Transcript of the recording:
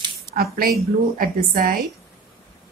Apply glue at the side.